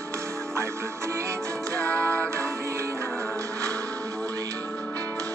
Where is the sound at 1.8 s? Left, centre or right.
Centre.